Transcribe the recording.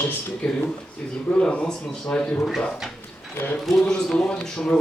Спікерів і зробили анонс на сайті гурта. Були дуже здивовані, що ми.